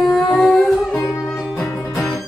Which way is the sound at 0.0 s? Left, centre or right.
Centre.